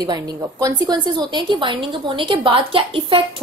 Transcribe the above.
Winding up. Consequences होते हैं कि वाइंडिंग अप होने के बाद क्या इफेक्ट।